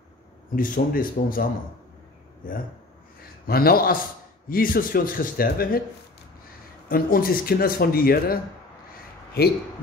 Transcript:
En die sonde is by ons almal. Ja. Maar nou as Jesus vir ons gesterwe het en ons is kinders van die Here, het.